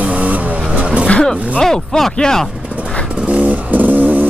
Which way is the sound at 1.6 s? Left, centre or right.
Centre.